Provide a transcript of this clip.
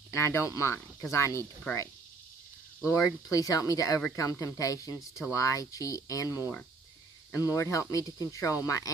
And I don't mind, because I need to pray. Lord, please help me to overcome temptations, to lie, cheat, and more. And Lord, help me to control my